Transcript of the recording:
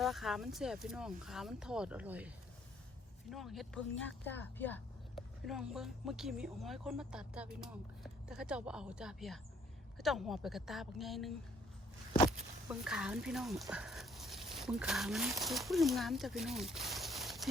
แต่ว่าขามันแซ่บพี่น้องขามันทอดอร่อย พี่น้องเฮ็ดเพิงยากจ้าเพีย พี่น้องเบิ้งเมื่อกี้มีห้อยคนมาตัดจ้าพี่น้อง แต่เขาเจ้าบ่เอาจ้าเพีย เขาเจ้าหัวไปกระตาบักไงนึง เบิ้งขามันพี่น้อง เบิ้งขามันโอ้ยงามจ้าพี่น้อง